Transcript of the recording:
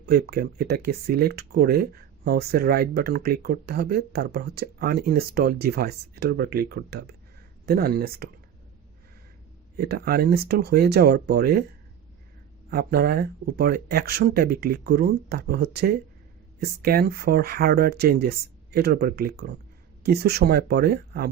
Webcam এটাকে select করে মাউসের right button click করতে হবে, তারপর হচ্ছে আনইনস্টল ডিভাইস এটার উপর ক্লিক করতে হবে, দেন আনইনস্টল। এটা আনইনস্টল হয়ে যাওয়ার পরে আপনারা উপরে অ্যাকশন ট্যাবে ক্লিক করুন, তারপর হচ্ছে scan for hardware changes এটার উপর ক্লিক করুন। কিছু সময় পরে।